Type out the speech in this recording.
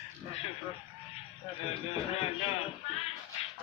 No, no, no, no.